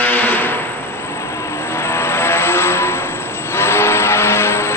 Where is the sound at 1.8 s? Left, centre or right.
Left.